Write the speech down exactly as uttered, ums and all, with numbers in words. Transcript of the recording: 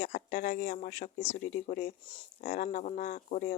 আটটার আগে আমার সব কিছু রেডি করে রান্নাবান্না করে।